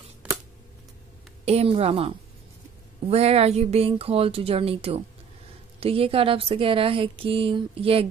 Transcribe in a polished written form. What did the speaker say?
Immrama, where are you being called to journey to? तो ये card आपसे कह रहा है कि ये।